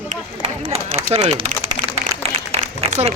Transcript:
ఒకసారి. ఒకసారి.